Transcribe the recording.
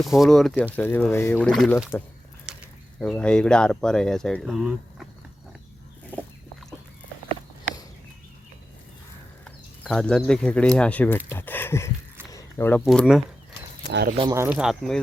खोलवरती असतात. हे बघा, हे एवढे बिल असतात. हे बघा, हे इकडे आरपार आहे या साईडला. खादलातले खेकडे हे असे भेटतात. एवढा पूर्ण अर्धा माणूस आतमध्ये.